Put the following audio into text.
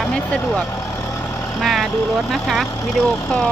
ไม่สะดวก มาดูรถนะคะวิดีโอคอ